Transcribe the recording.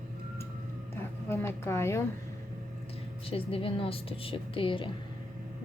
Так, вимикаю. 6,94.